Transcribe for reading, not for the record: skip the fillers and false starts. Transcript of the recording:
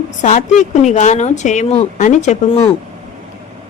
సాత్వికునిగాను చేయుము అని చెప్పుము.